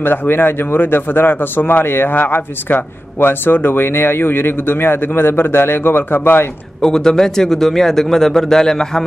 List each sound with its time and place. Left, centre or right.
0.0 s a man's voice: left
6.8 s a man's voice: centre